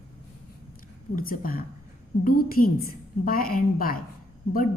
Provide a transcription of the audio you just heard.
पुढचं पहा. Do things by and by, but.